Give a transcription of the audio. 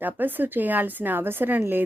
తపస్సు చేయాల్సిన అవసరం లేదు.